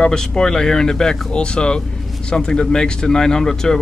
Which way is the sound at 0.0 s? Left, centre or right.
Centre.